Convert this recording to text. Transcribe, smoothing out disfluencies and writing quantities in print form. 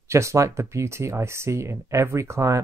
Just like the beauty I see in every client.